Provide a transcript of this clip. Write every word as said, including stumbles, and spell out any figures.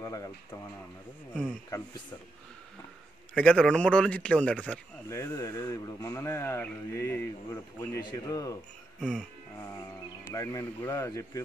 కలుపుతామని అన్నారు, కల్పిస్తారు. గత రెండు మూడు రోజుల నుంచి ఇట్లే ఉందట సార్. లేదు లేదు, ఇప్పుడు మొన్ననే ఏ కూడా ఫోన్ చేసారు, లైన్మెన్ కూడా చెప్పారు.